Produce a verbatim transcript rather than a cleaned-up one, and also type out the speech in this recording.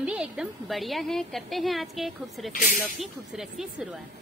भी एकदम बढ़िया हैं। करते हैं आज के खूबसूरत से ब्लॉग की खूबसूरत सी शुरुआत।